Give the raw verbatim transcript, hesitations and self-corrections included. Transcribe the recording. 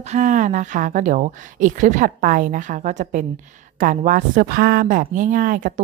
ผ้านะคะ ก็เดี๋ยวอีกคลิปถัดไปนะคะ ก็จะเป็นการวาดเสื้อผ้าแบบง่ายๆการ์ตูน